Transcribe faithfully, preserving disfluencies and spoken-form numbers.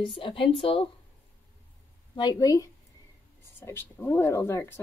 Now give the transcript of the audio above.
Use a pencil lightly. This is actually a little dark, so